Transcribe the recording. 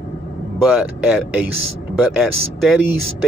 But at steady state.